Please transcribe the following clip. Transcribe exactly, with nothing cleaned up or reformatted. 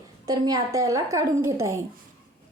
तर मी आता याला काढून घेत आहे.